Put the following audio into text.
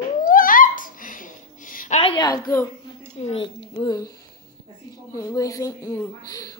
What? I gotta go with room. Living room.